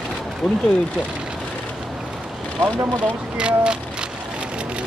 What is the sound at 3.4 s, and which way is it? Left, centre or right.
Speech, right.